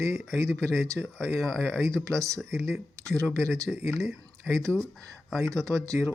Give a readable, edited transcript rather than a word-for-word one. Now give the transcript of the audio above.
5 ಬೇರೇಜ್, 5 plus, ಇಲ್ಲಿ 0 ಬೇರೇಜ್, ಇಲ್ಲಿ 5 5 ಅಥವಾ 0.